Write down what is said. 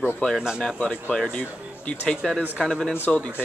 Player, not an athletic player. Do you take that as kind of an insult? Do you take